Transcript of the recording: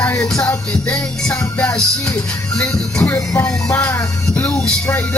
Out here talking, they ain't talking about shit. Nigga, crip on mine, blue straight.